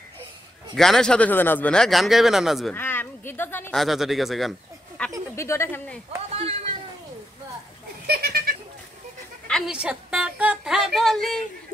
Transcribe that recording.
গানের সাথে সাথে নাচবেন? হ্যাঁ, গান গাইবেন আর নাচবেন। হ্যাঁ, আমি গীত জানি। আচ্ছা আচ্ছা, ঠিক আছে, গান। আপনি ভিডিওটা কেমনে? আমি সত্য কথা বলি।